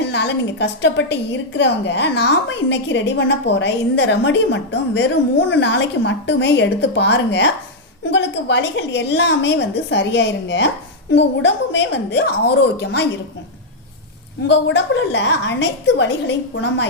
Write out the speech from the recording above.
நீங்கள் கஷ்டப்பட்டு இருக்கிறவங்க நாம் இன்னைக்கு ரெடி பண்ண போகிற இந்த ரெமடி மட்டும் வெறும் 3 நாளைக்கு மட்டுமே எடுத்து பாருங்கள். உங்களுக்கு வலிகள் எல்லாமே வந்து சரியாயிருங்க. உங்கள் உடம்புமே வந்து ஆரோக்கியமாக இருக்கும். உங்கள் உடம்புல உள்ள அனைத்து வலிகளையும் குணமாக்கி.